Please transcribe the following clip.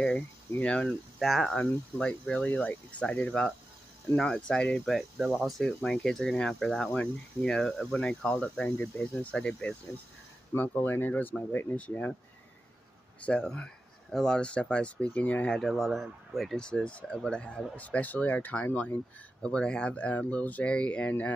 You know, and that I'm like really like excited about. Not excited, but the lawsuit my kids are gonna have for that one. You know, when I called up there and did business, I did business. My Uncle Leonard was my witness, you know. So a lot of stuff I was speaking, you know, I had a lot of witnesses of what I had, especially our timeline of what I have. Little Jerry and